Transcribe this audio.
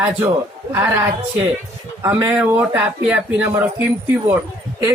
આ જો આ રાત છે. અમે વોટ આપી આપીને અમારો કિંમતી વોટ.